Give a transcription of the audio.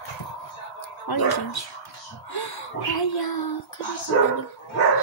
Olha, gente. Olha, cadê?